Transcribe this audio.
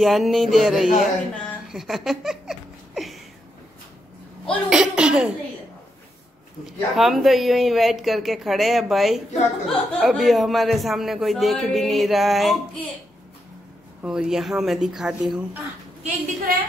ध्यान नहीं दे रही है। हम तो यूं ही वेट करके खड़े हैं भाई, अभी हमारे सामने कोई देख भी नहीं रहा है। और यहाँ मैं दिखाती हूँ, केक दिख रहा है।